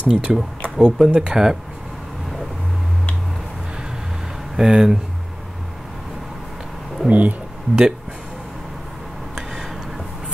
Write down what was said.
Need to open the cap and we dip.